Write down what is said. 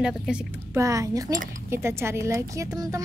Mendapatkan segitu banyak nih. Kita cari lagi ya teman-teman.